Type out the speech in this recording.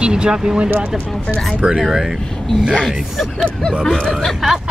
You drop your window out the phone for the It's pretty, right? Yes. Nice. Bye-bye.